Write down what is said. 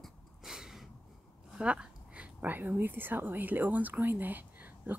That. Right, we'll move this out of the way. Little one's growing there. Look.